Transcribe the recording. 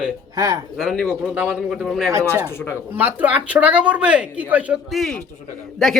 হ্যাঁ। যারা নিবো কোনো দামাদামি করতে পারবো না, একদম 800 টাকা পড়বে। মাত্র 800 টাকা পড়বে? কি কয় সত্যি? 800 টাকা। দেখেন।